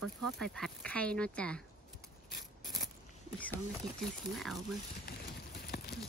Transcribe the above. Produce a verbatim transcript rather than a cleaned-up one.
พอไปผัดไข่เนาะจ้ะ อีกสองอาทิตย์จังสิมาเอาเบิ่ง